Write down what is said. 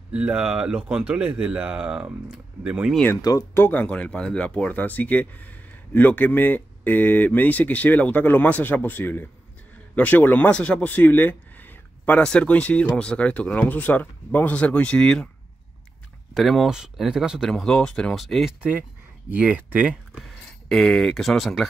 Los controles de movimiento tocan con el panel de la puerta, así que lo que me dice que lleve la butaca lo más allá posible. Lo llevo lo más allá posible para hacer coincidir. Vamos a sacar esto que no lo vamos a usar. Vamos a hacer coincidir. Tenemos, en este caso tenemos dos, tenemos este y este, que son los anclajes.